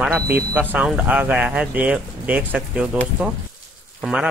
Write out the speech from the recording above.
हमारा बीप का साउंड आ गया है, देख सकते हो दोस्तों हमारा।